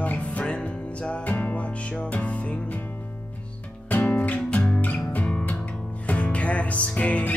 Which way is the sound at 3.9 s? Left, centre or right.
Left.